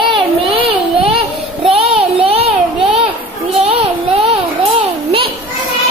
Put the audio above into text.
மே, ஏ, ரே, லே, வே, லே, லே, ரே, நே.